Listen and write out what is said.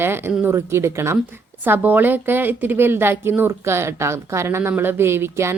നുറുക്കിയെടുക്കണം. സബോളയൊക്കെ ഇത്തിരി വലുതാക്കി നുറുക്കുക കേട്ടോ, കാരണം നമ്മൾ വേവിക്കാൻ.